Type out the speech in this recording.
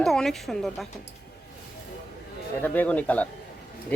তো অনেক সুন্দর দেখেন। এটা বেগুনি কালার।